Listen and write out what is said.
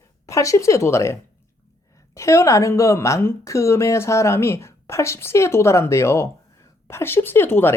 80세에 도달해. 태어나는 것만큼의 사람이 80세에 도달한대요. 80세에 도달해.